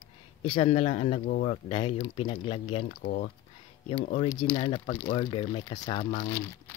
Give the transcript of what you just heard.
Isa na lang ang nagwo-work dahil yung pinaglagyan ko, yung original na pag-order may kasamang